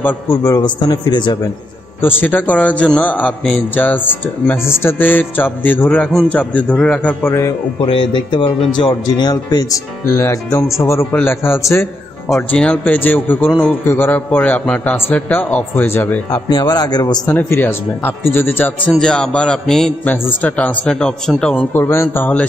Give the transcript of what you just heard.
আবার পূর্বের অবস্থানে ফিরে যাবেন। তো সেটা করার জন্য আপনি জাস্ট মেসেজটাতে চাপ দিয়ে ধরে রাখুন। চাপ দিয়ে ধরে রাখার পরে উপরে দেখতে পারবেন যে অরিজিনাল পেজ একদম সবার উপরে লেখা আছে। অরিজিনাল পেজে ওকে করুন। ওকে করার পরে আপনার ট্রান্সলেটটা অফ হয়ে যাবে, আপনি আবার আগের অবস্থানে ফিরে আসবেন। আপনি যদি চাচ্ছেন যে আবার আপনি মেসেজটা ট্রান্সলেট অপশনটা অন করবেন, তাহলে